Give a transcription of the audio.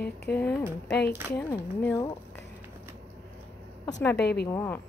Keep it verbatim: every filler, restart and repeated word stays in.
Chicken and bacon and milk. What's my baby want?